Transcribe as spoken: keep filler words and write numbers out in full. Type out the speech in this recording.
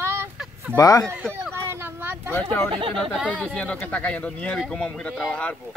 Va. No es que ahorita no te estoy diciendo que está cayendo nieve y cómo vamos a ir a trabajar, vos.